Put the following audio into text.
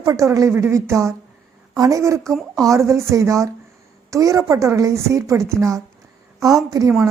பட்டவர்களை விடுவித்தார். அனைவருக்கும் ஆறுதல் செய்தார். துயரப்பட்டவர்களை சீர்படுத்தினார். ஆம் பிரியமான.